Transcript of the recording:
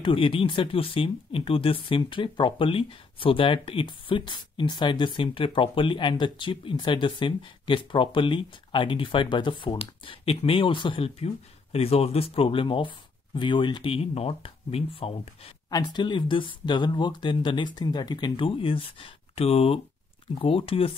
To reinsert your SIM into this SIM tray properly so that it fits inside the SIM tray properly and the chip inside the SIM gets properly identified by the phone. It may also help you resolve this problem of VoLTE not being found. And still, if this doesn't work, then the next thing that you can do is to go to your